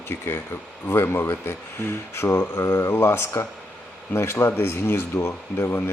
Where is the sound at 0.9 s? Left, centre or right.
Left.